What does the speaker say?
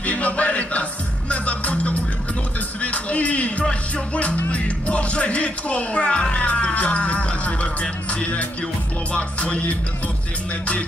Віно Верітас. Не забудьте увімкнути світло. І краще вимкни, бо вже гидко. Армія сучасних фальшивих МС, які у словах своїх зовсім не ті.